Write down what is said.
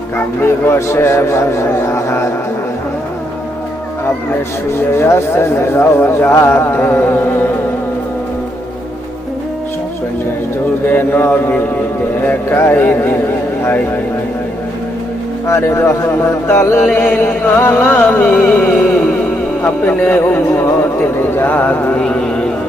কান্দি বসে বাংলা হাতে, আপনি শুয়ে আছেন রওজাতে। স্বপ্নে যুগে নবী দেখাই দিহাই। আরে রহমতাল্লিল আলামিন, আপনি উম্মতের জাবিন।